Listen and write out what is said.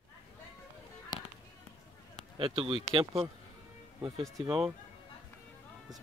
Ето го и кемпа на фестивала.